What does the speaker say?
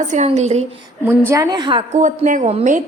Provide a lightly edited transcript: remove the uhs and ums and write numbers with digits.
ಸಿಗಂಗಿಲ್ಲ ರೀ. ಮುಂಜಾನೆ ಹಾಕು ಹೊತ್ನ್ಯಾಗ ಒಮ್ಮೆ.